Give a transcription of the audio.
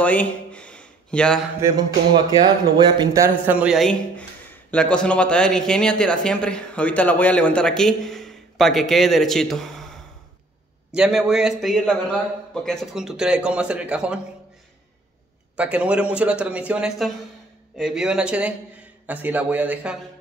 Ahí ya vemos cómo va a quedar. Lo voy a pintar estando ya ahí. La cosa no va a traer, ingéniatela siempre. Ahorita la voy a levantar aquí para que quede derechito. Ya me voy a despedir, la verdad, porque eso fue un tutorial de cómo hacer el cajón. Para que no muere mucho la transmisión esta, el video en HD, así la voy a dejar.